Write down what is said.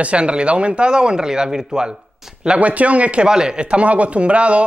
Ya sea en realidad aumentada o en realidad virtual. La cuestión es que, vale, estamos acostumbrados